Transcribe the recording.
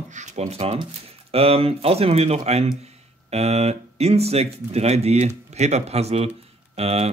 Spontan. Außerdem haben wir noch ein Insect 3D Paper Puzzle.